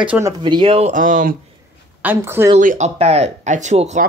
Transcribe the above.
To another video. I'm clearly up at 2 o'clock.